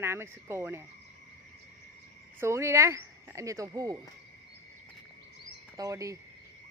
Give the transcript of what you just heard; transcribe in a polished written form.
น้ำเม็กซิโกเนี่ย สูงดีนะ อันนี้ตัวผู้ โตดี